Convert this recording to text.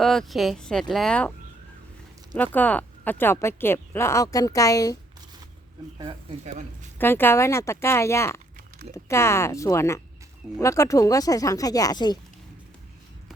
โอเค เสร็จแล้ว แล้วก็เอาจอบไปเก็บ แล้วเอากรรไกร กรรไกรไว้ในตะกร้าย่า ตะกร้าสวนอะ แล้วก็ถุงก็ใส่ถังขยะสิ